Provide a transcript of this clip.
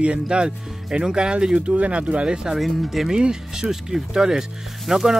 Ambiental en un canal de YouTube de naturaleza, 20.000 suscriptores. No